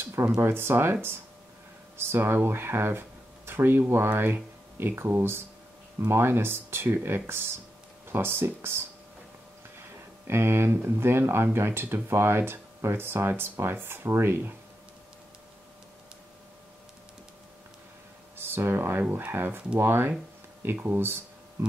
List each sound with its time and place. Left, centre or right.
0.0 s a sound: right
0.4 s speech: right
2.0 s speech: right
10.2 s speech: right
18.5 s speech: right